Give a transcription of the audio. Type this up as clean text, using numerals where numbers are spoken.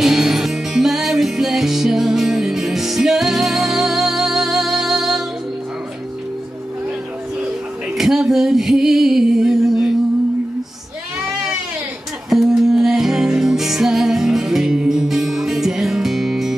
My reflection in the snow covered hills, the landslide bring you down.